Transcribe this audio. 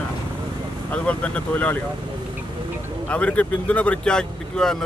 അതുപോലെ തന്നെ തൊഴിലാളികൾ, അവർക്ക് പിന്തുണ പ്രഖ്യാപിക്കുക.